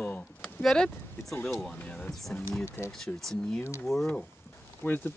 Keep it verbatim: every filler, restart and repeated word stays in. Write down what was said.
Got it? It's a little one, yeah. That's It's a new texture. It's a new world. Where's the